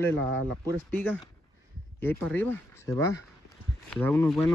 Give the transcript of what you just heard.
La pura espiga y ahí para arriba se va. Se da unos buenos.